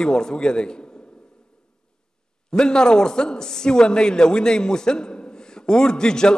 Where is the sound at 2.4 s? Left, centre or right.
Centre.